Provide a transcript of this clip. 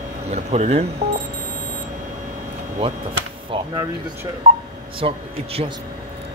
I'm gonna put it in. What the fuck? Now read the chat. So it just.